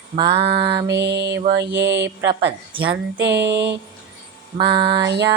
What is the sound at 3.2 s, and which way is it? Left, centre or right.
Mantra, right.